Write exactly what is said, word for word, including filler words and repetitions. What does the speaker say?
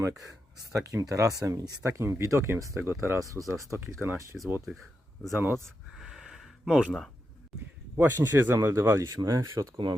Z takim tarasem i z takim widokiem z tego tarasu za sto kilkanaście złotych za noc można. Właśnie się zameldowaliśmy. W środku mamy.